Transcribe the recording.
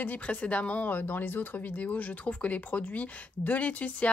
J'ai dit précédemment dans les autres vidéos, je trouve que les produits de Laetitia